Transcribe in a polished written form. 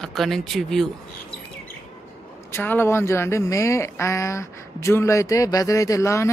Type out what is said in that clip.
అక్కడ నుంచి వ్యూ చాలా బాగుంది చూడండి. మే జూన్లో అయితే వెదర్ అయితే ఇలానే.